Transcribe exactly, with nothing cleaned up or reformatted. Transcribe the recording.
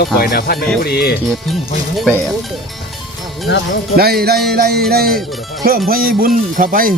ข่อยนะพันหนึ่งพอดี เจ็ด แปด ได้ได้ได้ได้เพิ่มพยบุญเข้าไป